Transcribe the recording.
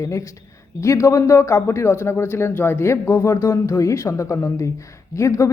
Next, গীত গোবিন্দ কাব্যটি রচনা করেছিলেন জয়দেব, গোবর্ধন ধৈ, সন্ধ্যাকর নন্দী। গীত।